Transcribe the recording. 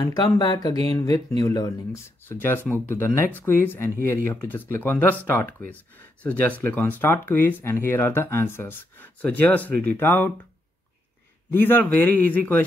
And come back again with new learnings. So just move to the next quiz, and here you have to just click on the start quiz. So just click on start quiz, and here are the answers. So just read it out. These are very easy questions.